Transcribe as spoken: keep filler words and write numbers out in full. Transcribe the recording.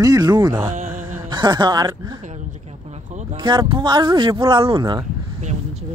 Luna. Ar... Nu cred că ajunge chiar până acolo, dar... Chiar ajunge până la lună. Păi.